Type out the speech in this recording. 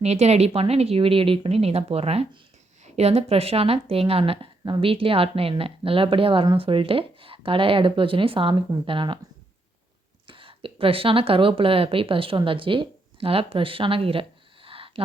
நேற்றே ரெடி பண்ணேன், இன்றைக்கி வீடியோ எடிட் பண்ணி இன்றைக்கி தான் போடுறேன். இது வந்து ஃப்ரெஷ்ஷான தேங்காய் எண்ணெய், நம்ம வீட்டிலேயே ஆட்டின எண்ணெய் நல்லபடியாக வரணும்னு சொல்லிட்டு கடாயை அடுப்பில் வச்சோன்னே சாமி கும்பிட்டேன் நான். ஃப்ரெஷ்ஷான கருவேப்பிலை போய் பறிச்சிட்டு வந்தாச்சு. நல்லா ஃப்ரெஷ்ஷான கீரை.